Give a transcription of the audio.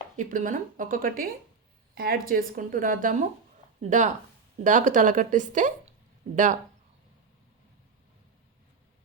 ఇప్పుడు మనం ఒక్కొక్కటి యాడ్ చేసుకుంటూ రాద్దాము. డా, డాకు తలకట్టిస్తే డా.